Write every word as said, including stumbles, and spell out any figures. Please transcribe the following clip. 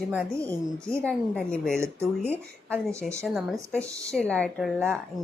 മതി ഇഞ്ചി, രണ്ടല്ലി വെളുത്തുള്ളി. അതിനുശേഷം നമ്മൾ സ്പെഷ്യലായിട്ടുള്ള.